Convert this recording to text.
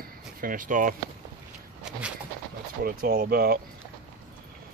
Finished off. That's what it's all about.